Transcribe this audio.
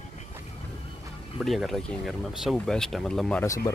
बढ़िया कर रखी है घर में, सब बेस्ट है, मतलब हमारा सब।